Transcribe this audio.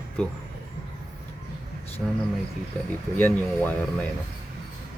Ito. Sana makikita dito. Yan yung wire na yan, oh.